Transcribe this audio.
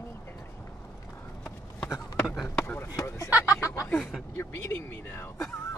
Need that. I want to throw this at you. You're beating me now.